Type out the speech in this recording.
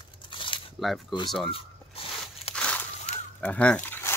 Life goes on.